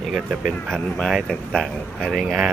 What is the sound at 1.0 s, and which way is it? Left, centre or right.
Speech, centre.